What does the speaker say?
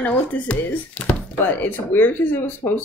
I know what this is, but it's weird because it was supposed